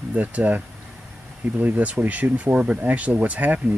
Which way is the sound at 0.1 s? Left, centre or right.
Right.